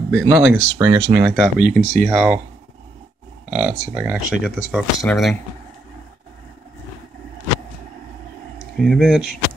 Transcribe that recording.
Not like a spring or something like that, but you can see how, let's see if I can actually get this focused and everything. Being a bitch.